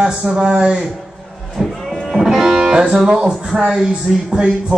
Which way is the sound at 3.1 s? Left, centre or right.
Right.